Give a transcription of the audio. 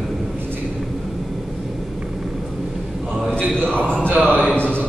흰색이 됩니다. 이제 그 암 환자에 있어서.